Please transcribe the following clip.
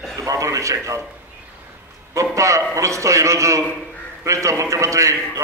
ఇది మామూలు విషయం కాదు. గొప్ప మనసుతో ఈరోజు ప్రీత ముఖ్యమంత్రి.